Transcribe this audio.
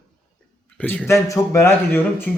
Peki. Cidden çok merak ediyorum çünkü.